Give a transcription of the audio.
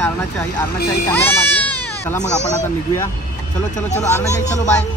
आरणाची आई, आरणाची आई camera मागे. चला मग आपण आता निघूया. चलो चलो चलो आरणाची आई, चलो बाय.